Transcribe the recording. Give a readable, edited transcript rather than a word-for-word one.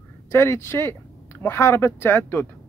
ثالث شيء، محاربة التعدد.